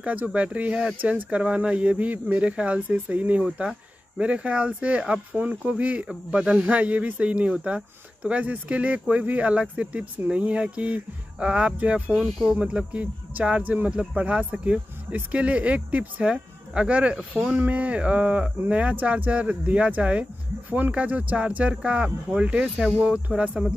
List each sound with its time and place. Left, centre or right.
0.0 s speech: right